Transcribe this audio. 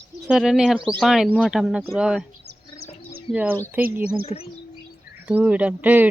સરે નહીં હરખું પાણી જ મોઢામાં નકરું આવે. જો આવું થઈ ગયું હતું, ધૂળ આમ.